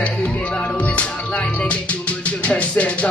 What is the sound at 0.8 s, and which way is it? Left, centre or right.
Music, left.